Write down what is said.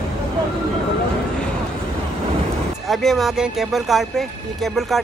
अभी हम आ गए हैं केबल कार पे। ये केबल कार।